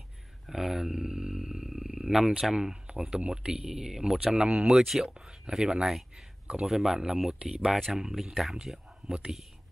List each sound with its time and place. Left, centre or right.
0.5 s speech: centre
4.8 s speech: centre
6.4 s speech: right
6.7 s speech: centre
7.4 s speech: right
7.9 s speech: centre